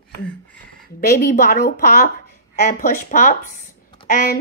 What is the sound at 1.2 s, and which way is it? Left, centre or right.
Speech, left.